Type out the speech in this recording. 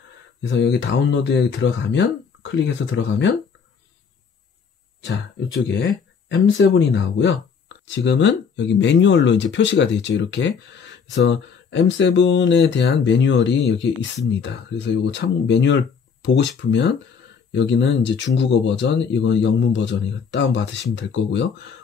그래서 여기 다운로드에 들어가면, 클릭해서 들어가면, 자, 이쪽에 M7이 나오고요. 지금은 여기 매뉴얼로 이제 표시가 되어 있죠. 이렇게. 그래서 M7에 대한 매뉴얼이 여기 있습니다. 그래서 요거 참 매뉴얼 보고 싶으면 여기는 이제 중국어 버전, 이건 영문 버전, 이거 다운 받으시면 될 거고요.